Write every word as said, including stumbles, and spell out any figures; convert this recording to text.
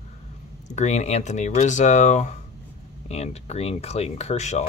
Green Anthony Rizzo. And green Clayton Kershaw.